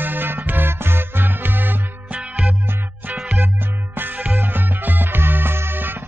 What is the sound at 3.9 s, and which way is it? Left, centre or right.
Music, right.